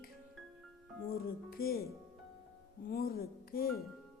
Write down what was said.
Murukku, murukku.